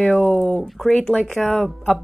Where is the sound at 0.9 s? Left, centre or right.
Left.